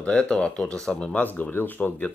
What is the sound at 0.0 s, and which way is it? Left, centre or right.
Speech, left.